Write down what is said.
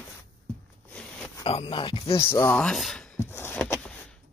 I'll knock this off.